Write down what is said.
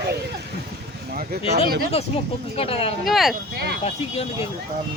இங்க பாரு. பசிக்கு வந்து கேக்குது.